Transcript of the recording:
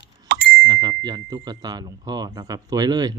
นะครับ ยันตุ๊กตาหลวงพ่อนะครับ สวยเลย